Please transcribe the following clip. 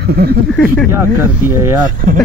क्या कर दिया यार।